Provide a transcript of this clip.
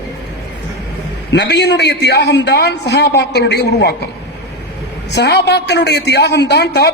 நபியினுடைய தியாகம் தான் சஹாபாக்களுடைய உருவாக்கம். சஹாபாக்களுடைய தியாகம் தான்.